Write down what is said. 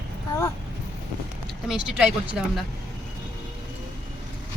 তো মিষ্টি ট্রাই করছিলাম আমরা।